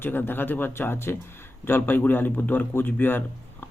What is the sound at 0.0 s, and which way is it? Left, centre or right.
A man's voice, left.